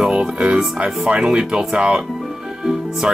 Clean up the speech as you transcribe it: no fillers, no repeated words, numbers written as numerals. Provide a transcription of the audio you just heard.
Build is I finally built out, sorry.